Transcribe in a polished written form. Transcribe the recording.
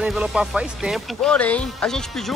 Envelopar faz tempo, porém, a gente pediu